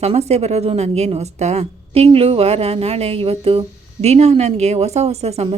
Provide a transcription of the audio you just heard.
ಸಮಸ್ಯೆ ಬರೋದು ನನಗೇನು ಹೊಸ್ತಾ? ತಿಂಗಳು, ವಾರ, ನಾಳೆ, ಇವತ್ತು ದಿನ ನನಗೆ ಹೊಸ ಹೊಸ ಸಮಸ್ಯೆ.